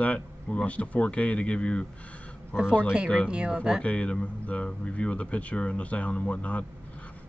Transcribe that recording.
That we watched the 4K to give you the 4K review of the 4K, the review of the picture and the sound and whatnot.